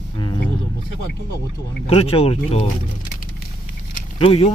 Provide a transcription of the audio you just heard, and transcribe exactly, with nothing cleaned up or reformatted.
음. 거기서 뭐 세관 통과하고 어쩌고 하는데 그렇죠, 그렇죠. 그리고 요.